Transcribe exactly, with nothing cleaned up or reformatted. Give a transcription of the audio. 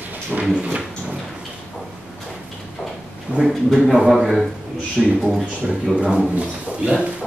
Również byk. Byk, byk miał wagę trzy i pół do czterech kilogramów, więc Ile?